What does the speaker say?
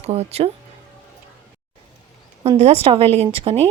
ముందుగా స్టవ్ వెలిగించుకొని